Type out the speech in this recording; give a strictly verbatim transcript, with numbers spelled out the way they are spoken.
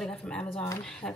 I got from Amazon.